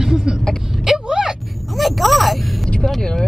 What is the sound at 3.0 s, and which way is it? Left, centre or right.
Speech, left.